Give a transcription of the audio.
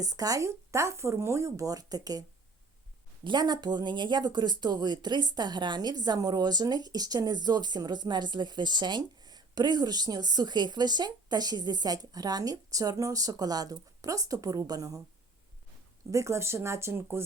Притискаю та формую бортики. Для наповнення я використовую 300 грамів заморожених і ще не зовсім розмерзлих вишень, пригоршню сухих вишень та 60 грамів чорного шоколаду, просто порубаного. Виклавши начинку.